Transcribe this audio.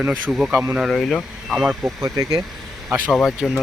শুভ কামনা রইল আমার পক্ষ থেকে, আর সবার জন্য।